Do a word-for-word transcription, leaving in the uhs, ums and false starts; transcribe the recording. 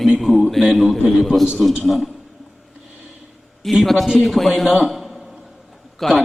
మీకు నేను తెలియపరుస్తుంటున్నాను. ఈ ప్రత్యేకమైన.